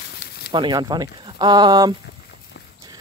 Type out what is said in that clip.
Funny on funny.